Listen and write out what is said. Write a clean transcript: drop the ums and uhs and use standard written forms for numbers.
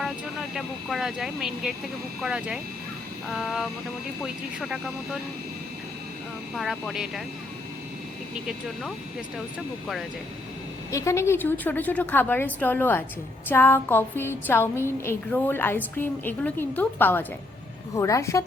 করার জন্য এটা বুক করা যায়, মেইন গেট থেকে বুক করা যায়। মোটামুটি 3500 টাকা মতন ভাড়া পড়ে এটার। পিকনিকের জন্য গেস্ট হাউসটা বুক করা যায়। এখানে কিছু ছোট ছোট খাবারের স্টলও আছে। চা, coffee, chowmein, egg roll, ice cream এগুলো কিন্তু পাওয়া যায়। ঘোরার সাথে।